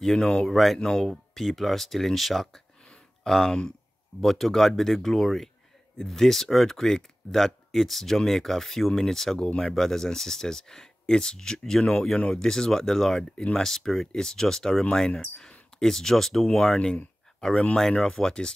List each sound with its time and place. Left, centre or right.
0.0 s speech: centre
0.7 s speech: centre
1.0 s speech: centre